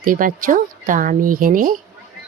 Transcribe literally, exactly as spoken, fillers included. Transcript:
দেখতে পাচ্ছ, তা আমি এখানে।